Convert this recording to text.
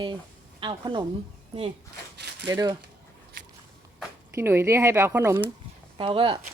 เอาขนมนี่ เดี๋ยวดู พี่หนุ่ยเรียกให้ไปเอาขนม เราก็